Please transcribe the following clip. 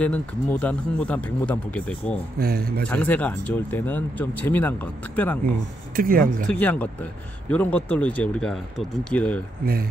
때는 금모단, 흑모단, 백모단 보게 되고 네, 맞아요. 장세가 안 좋을 때는 좀 재미난 것, 특별한 거, 특이한 거. 특이한 것들, 이런 것들로 이제 우리가 또 눈길을 네.